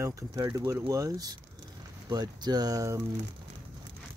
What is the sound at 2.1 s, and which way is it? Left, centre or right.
Speech, right.